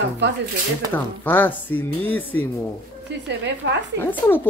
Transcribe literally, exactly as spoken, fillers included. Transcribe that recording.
Tan fácil se ve, es tan facilísimo. Sí, se ve fácil. Ah, eso lo